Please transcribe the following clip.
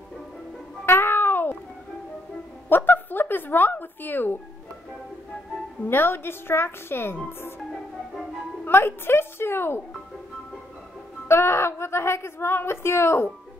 Ow! What the flip is wrong with you? No distractions. My tissue! Ugh, what the heck is wrong with you?